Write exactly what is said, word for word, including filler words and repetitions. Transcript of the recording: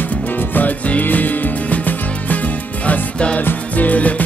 Уходи, оставь телефон.